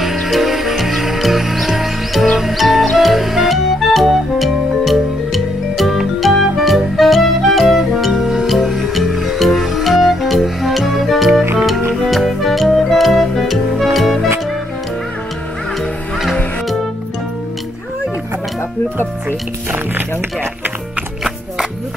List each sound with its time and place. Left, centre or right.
0.0 s music: centre